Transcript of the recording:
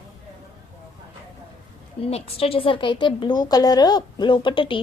Next వచ్చేసరికి అయితే blue colour లోపల టీ.